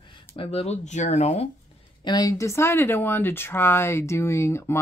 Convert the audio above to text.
My little journal. And I decided I wanted to try doing